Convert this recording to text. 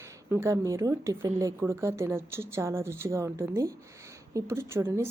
ఇంకా మీరు టిఫిన్ లేక కూడా తినచ్చు, చాలా రుచిగా ఉంటుంది. ఇప్పుడు చూడండి.